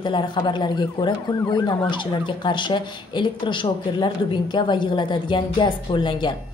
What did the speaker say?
Xabarlariga ko'ra, kun bo'yi namoyishchilarga qarshi elektroshokerlar, dubinka va yig'latadigan gaz qo'llangan.